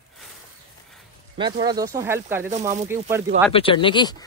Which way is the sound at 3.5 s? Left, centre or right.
Centre.